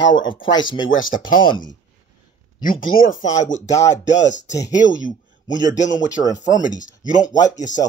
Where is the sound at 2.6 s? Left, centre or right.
Left.